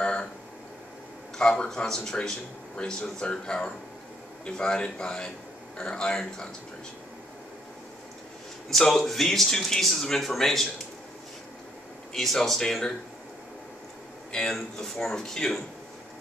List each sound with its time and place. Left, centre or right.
0.0 s a sound: centre
1.4 s a man's voice: centre
8.6 s speech: centre
12.1 s speech: centre
14.3 s speech: centre